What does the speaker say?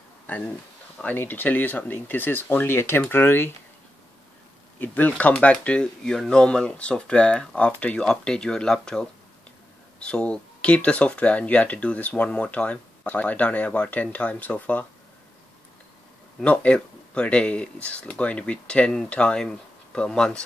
And I need to tell you something, this is only a temporary. It will come back to your normal software after you update your laptop. So keep the software, and you have to do this one more time. I've done it about 10 times so far. Not per day, it's going to be 10 times per month.